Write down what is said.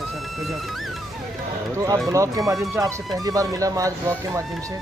तो आप ब्लॉग के माध्यम से आपसे पहली बार मिला मैं आज ब्लॉग के माध्यम से।